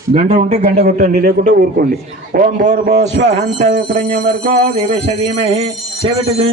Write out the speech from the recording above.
గంట ఉంటే గంట కొట్టండి, లేకుంటే ఊరుకోండి. ఓం భూర్భువ స్వహంత వర్గో దేవేశ ధీమహి. చేపెట్టి.